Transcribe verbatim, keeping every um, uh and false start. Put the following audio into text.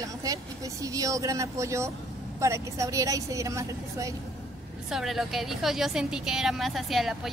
La mujer y pues sí dio gran apoyo para que se abriera y se diera más recurso a ello. Sobre lo que dijo, yo sentí que era más hacia el apoyo.